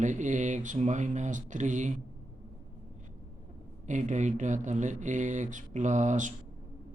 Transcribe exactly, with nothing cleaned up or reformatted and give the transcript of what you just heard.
X minus three, এইটা এইটা, তাহলে এক্স প্লাস।